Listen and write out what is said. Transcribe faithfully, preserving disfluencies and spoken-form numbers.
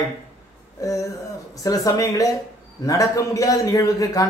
சில சமயங்களே நடக்க முடியாத நிகழ்வுக்கு.